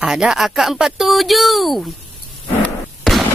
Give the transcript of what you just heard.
Ada AK-47.